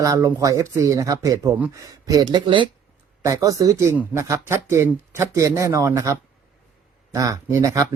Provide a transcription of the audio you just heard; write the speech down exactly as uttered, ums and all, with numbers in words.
ลานลมคอย เอฟ ซี นะครับเพจผมเพจเล็กๆ แต่ก็ซื้อจริงนะครับ ชัดเจนชัดเจนแน่นอนนะครับ อ่านี่นะครับ